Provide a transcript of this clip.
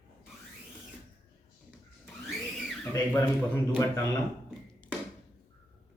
এটা একবার আমি প্রথম দুবার টানলাম।